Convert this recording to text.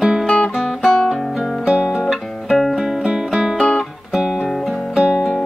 (no speech)